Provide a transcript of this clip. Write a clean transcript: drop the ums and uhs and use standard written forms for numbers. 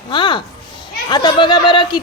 हां, आता बघा बरं.